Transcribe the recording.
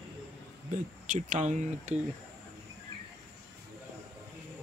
बिच town तू।